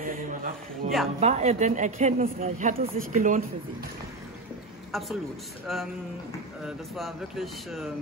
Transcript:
Ja. War er denn erkenntnisreich? Hat es sich gelohnt für Sie? Absolut. Das war wirklich.